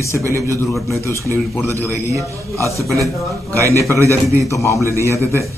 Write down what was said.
इससे पहले जो दुर्घटना हुई थी उसके लिए रिपोर्ट दर्ज कराई गई है। आज से पहले गाय नहीं पकड़ी जाती थी तो मामले नहीं आते थे।